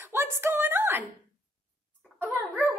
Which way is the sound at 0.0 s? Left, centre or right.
Right.